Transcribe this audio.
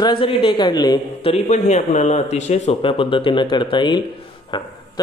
जरी डे काढले तरी पण हे आपल्याला अतिशय सोप्या पद्धतीनं करता येईल. हां.